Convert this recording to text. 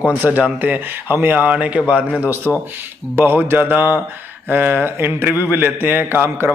कौन सा जानते हैं। हम यहाँ आने के बाद में दोस्तों बहुत ज़्यादा इंटरव्यू भी लेते हैं, काम।